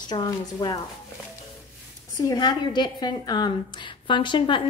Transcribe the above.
Strong as well. So you have your different function buttons.